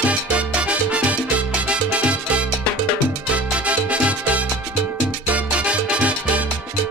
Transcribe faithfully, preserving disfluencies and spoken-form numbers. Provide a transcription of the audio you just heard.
(no speech)